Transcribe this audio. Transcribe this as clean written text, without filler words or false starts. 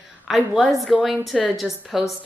I was going to just post